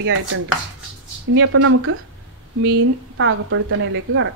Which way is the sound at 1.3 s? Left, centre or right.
Right.